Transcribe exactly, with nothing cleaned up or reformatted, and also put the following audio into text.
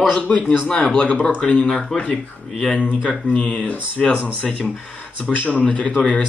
Может быть, не знаю, благо брокколи не наркотик, я никак не связан с этим запрещенным на территории.